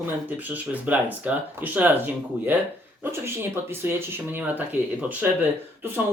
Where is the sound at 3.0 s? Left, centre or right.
Right.